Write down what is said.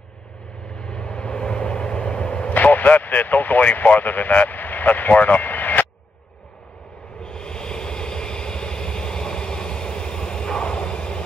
Oh, that's it. Don't go any farther than that. That's far enough.